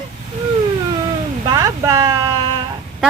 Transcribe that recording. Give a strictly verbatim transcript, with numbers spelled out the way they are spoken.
হুম, বাবা।